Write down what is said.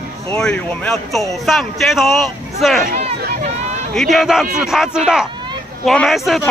所以我们要走上街头，是，一定要让他知道，我们是。